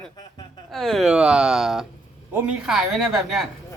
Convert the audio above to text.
เออว่ะ โอ้มีขายไหมเนี่ยแบบเนี้ย